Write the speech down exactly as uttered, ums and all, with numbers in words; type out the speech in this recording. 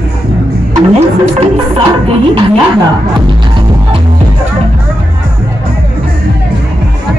Lenses के साथ कहीं ज्यादा।